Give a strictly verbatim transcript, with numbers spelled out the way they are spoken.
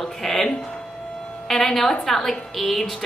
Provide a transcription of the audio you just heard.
Kid. And I know it's not like age